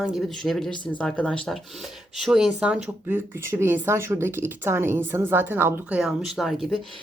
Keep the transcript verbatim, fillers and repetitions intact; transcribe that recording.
Gibi düşünebilirsiniz arkadaşlar. Şu insan çok büyük, güçlü bir insan. Şuradaki iki tane insanı zaten ablukaya almışlar gibi.